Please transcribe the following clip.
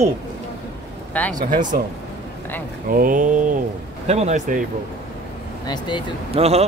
Thanks. So handsome. Thanks. Oh. Have a nice day, bro. Nice day too.